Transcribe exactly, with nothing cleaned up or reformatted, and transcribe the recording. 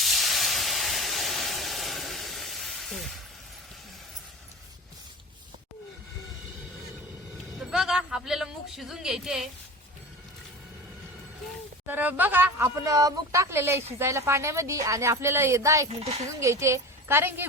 तर बघा, आपल्याला मूग शिजून घ्यायचे. तर बघा, आपण अं, मूग टाकलेले आहे शिजायला पाण्यामध्ये आणि आपल्याला हे दहा एक मिनिटं शिजून घ्यायचे, कारण की.